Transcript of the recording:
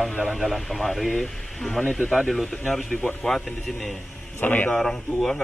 Jalan-jalan kemari. Cuman itu tadi lututnya harus dikuat-kuatin di sini. Kalau Sana ya? Udah orang tua.